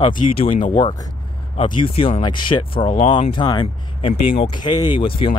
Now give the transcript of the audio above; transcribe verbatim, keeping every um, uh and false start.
Of you doing the work, of you feeling like shit for a long time and being okay with feeling